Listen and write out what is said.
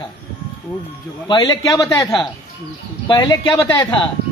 पहले क्या बताया था? पहले क्या बताया था?